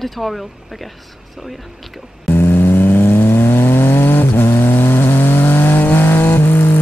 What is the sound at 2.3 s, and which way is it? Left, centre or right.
Vehicle, left.